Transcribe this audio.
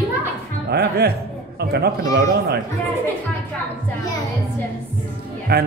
I have, yeah. I'm going up in the world, aren't I? Yeah, the countdown is just, yeah. And